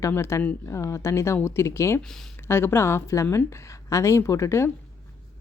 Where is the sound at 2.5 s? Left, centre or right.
Left.